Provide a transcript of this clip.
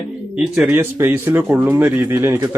ഈ ചെറിയ സ്പേസിൽ കൊള്ളുന്ന രീതിയിൽ എനിക്ക്.